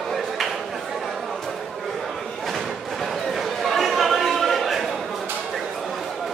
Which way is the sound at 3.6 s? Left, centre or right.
Centre.